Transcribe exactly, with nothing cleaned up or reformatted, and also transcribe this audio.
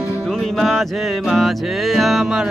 তুমি মাঝে মাঝে আমার।